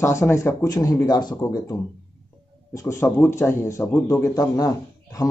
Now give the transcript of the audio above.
शासन है, इसका कुछ नहीं बिगाड़ सकोगे तुम। इसको सबूत चाहिए, सबूत दोगे तब ना। हम।